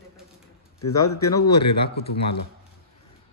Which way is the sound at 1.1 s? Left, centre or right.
Centre.